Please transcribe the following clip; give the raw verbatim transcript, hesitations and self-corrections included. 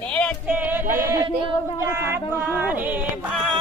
ছেলে পূজা করে।